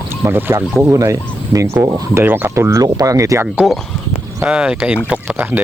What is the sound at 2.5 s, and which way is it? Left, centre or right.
Speech, right.